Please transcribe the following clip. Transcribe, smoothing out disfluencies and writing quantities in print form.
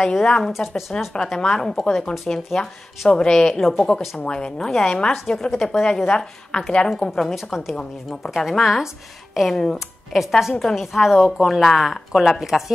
Ayuda a muchas personas para tomar un poco de conciencia sobre lo poco que se mueven, ¿no? Y además yo creo que te puede ayudar a crear un compromiso contigo mismo, porque además está sincronizado con la aplicación.